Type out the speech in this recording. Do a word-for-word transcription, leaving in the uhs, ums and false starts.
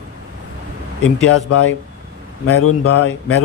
ઇમ્તિયાઝભાઈ, મહેરુનભાઈ મહેરુ.